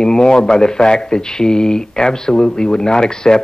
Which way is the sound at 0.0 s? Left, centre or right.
Left.